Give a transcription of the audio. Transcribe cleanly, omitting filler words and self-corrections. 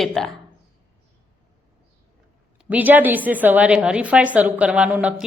લેતા. બીજા દિવસે સવારે હરીફાઈ શરૂ કરવાનું નક્કી.